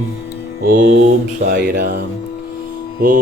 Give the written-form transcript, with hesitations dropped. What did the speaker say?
Om Sairam.